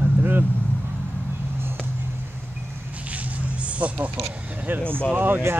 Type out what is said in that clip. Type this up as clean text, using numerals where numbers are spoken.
Through. Oh, I hit a small guy.